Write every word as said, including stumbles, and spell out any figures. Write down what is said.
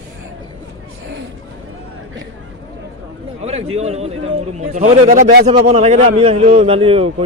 হ'ব দিয়ক, যি হ'ল হ'ল, এতিয়া মোৰো মনটো। হ'ব দিয়ক দাদা, বেয়া চেয়া পাব নালাগে দেই, আমিও আহিলোঁ ইমান।